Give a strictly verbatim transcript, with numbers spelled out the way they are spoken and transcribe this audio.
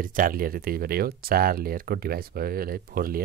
चार लेयर, त्यही भएर यो चार लेयरको डिभाइस भयो, यसलाई फोर लेयर।